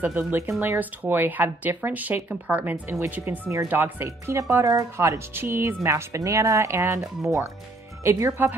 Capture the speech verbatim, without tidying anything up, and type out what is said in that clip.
Of the Lick and Layers toy have different shaped compartments in which you can smear dog-safe peanut butter, cottage cheese, mashed banana, and more. If your pup